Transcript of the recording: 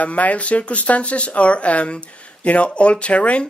Mild circumstances or all terrain.